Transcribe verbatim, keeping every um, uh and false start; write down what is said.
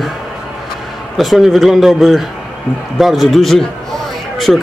Na słoniu wyglądałby bardzo duży. Przy